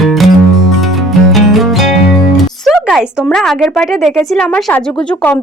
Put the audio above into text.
So guys, তোমরা আগের পার্টে দেখেছিলে আমার সাজুগুজু।